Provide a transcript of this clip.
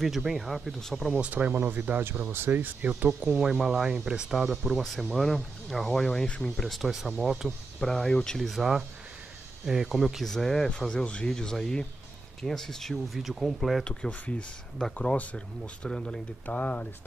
Vídeo bem rápido, só para mostrar uma novidade para vocês. Eu tô com uma Himalayan emprestada por uma semana. A Royal Enfield me emprestou essa moto para eu utilizar como eu quiser, fazer os vídeos aí. Quem assistiu o vídeo completo que eu fiz da Crosser, mostrando ela em detalhes,